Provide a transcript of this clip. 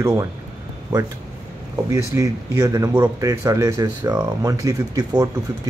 But obviously here the number of trades are less, as monthly 54 to 50.